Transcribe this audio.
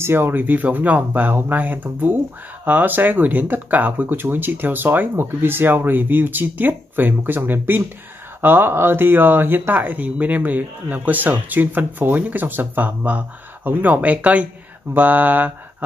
Video review về ống nhòm và hôm nay Hanton Vũ sẽ gửi đến tất cả quý cô chú anh chị theo dõi một cái video review chi tiết về một cái dòng đèn pin. Hiện tại thì bên em này là cơ sở chuyên phân phối những cái dòng sản phẩm ống nhòm EK và.